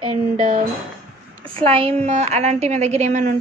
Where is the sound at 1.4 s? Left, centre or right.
Right.